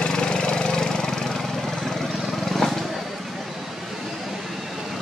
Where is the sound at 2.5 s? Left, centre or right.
Centre.